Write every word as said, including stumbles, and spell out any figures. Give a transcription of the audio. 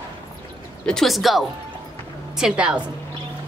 The Twist Go, ten thousand.